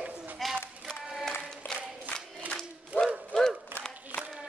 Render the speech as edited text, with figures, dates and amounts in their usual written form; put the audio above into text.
Happy birthday to you. Happy.